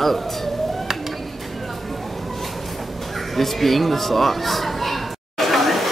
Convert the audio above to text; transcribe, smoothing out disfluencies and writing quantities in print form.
Out. This being the sauce.